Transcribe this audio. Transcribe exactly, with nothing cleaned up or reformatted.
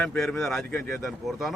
పేరు మీద రాజకీయం చేయొద్దని కోరుతాను.